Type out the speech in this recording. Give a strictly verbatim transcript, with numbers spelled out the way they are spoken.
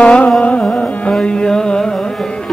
آئیا۔